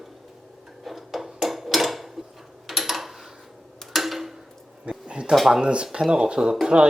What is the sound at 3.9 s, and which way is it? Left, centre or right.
Tick-tock, centre.